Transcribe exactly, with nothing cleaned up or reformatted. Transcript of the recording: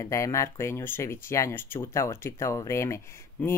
Da je Marko Janjušević Janjuš ćutao čitavo vreme, nije.